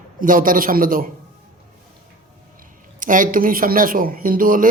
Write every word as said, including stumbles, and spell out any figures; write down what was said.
দাও, তারা সামনে দাও। এই তুমি সামনে আসো, হিন্দু হলে।